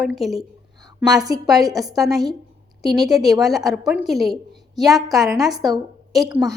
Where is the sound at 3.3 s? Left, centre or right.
Centre.